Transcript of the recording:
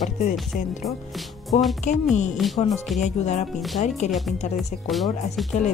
Parte del centro, porque mi hijo nos quería ayudar a pintar y quería pintar de ese color, así que le